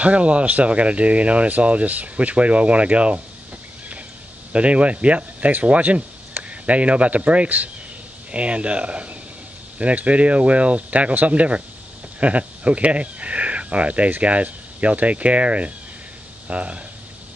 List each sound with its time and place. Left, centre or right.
0.0 s speech: right
4.5 s speech: right